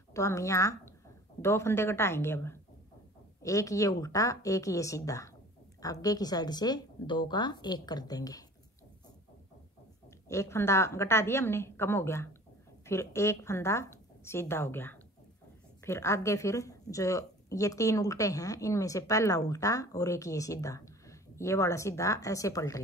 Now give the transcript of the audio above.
तो हम यहाँ दो फंदे घटाएंगे। अब एक ये उल्टा, एक ये सीधा, आगे की साइड से दो का एक कर देंगे। एक फंदा घटा दिया हमने, कम हो गया। फिर एक फंदा सीधा हो गया। फिर आगे फिर जो ये तीन उल्टे हैं इनमें से पहला उल्टा और एक ये सीधा, ये वाला सीधा ऐसे पलट।